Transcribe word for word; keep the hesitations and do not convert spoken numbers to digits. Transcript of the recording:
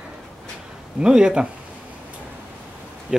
Ну и это. Я